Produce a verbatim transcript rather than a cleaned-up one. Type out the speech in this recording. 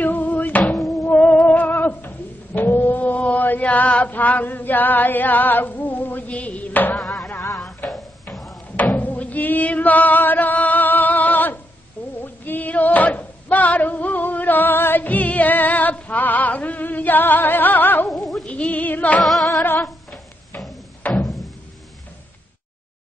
주어 오냐 방자야 우지 마라 우지 마라 우지를 말을 하지에 방자야 우지 마라.